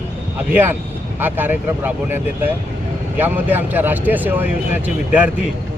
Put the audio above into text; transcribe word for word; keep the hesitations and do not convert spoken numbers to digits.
अभियान हा कार्यक्रम राबवण्यात येत आहे. यामध्ये आमच्या राष्ट्रीय सेवा योजनेचे विद्यार्थी.